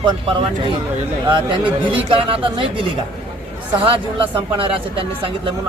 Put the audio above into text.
पण परवानगी त्यांनी दिली काय आणि आता नाही दिली का? 6 जूनला संपणार आहे असं त्यांनी सांगितलं म्हणून.